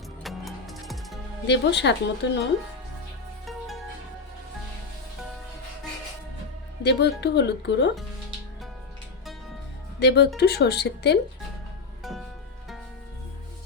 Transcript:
দেব স্বাদ মতো নুন, দেব একটু হলুদ গুঁড়ো, দেব একটু সর্ষের তেল।